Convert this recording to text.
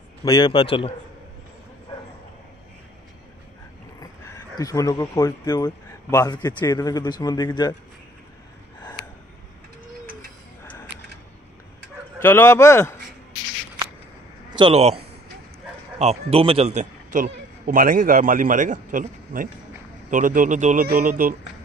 भैया के पास चलो। दुश्मनों को खोजते हुए बाज के चेहरे में कोई दुश्मन दिख जाए। चलो अब चलो, आओ आओ, दो में चलते हैं। चलो वो मारेंगे, माली मारेगा। चलो नहीं, दौड़ो दौड़ो दौड़ो दौड़ो दौड़ो।